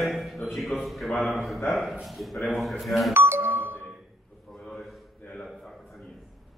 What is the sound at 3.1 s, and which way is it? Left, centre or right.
Doorbell, right.